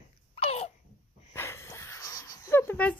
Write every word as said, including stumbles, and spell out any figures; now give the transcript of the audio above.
Is that the best?